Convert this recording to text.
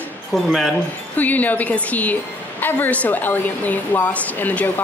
Corporal Madden. Who you know because he ever so elegantly lost in the joke.